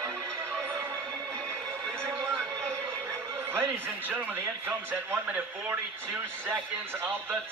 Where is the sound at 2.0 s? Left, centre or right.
Right.